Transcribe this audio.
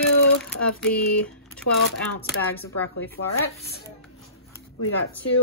Two of the 12-ounce bags of broccoli florets. We got two